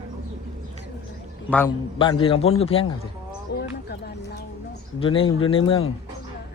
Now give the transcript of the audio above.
บางบ้านพี่กำพลคือแพงครับ โอ้ยมันกับบ้านเราเนาะ อยู่ในเมือง